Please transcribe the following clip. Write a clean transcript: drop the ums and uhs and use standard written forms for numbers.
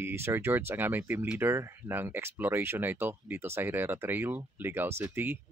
Sir George ang aming team leader ng exploration na ito dito sa Herrera Trail, Ligao City.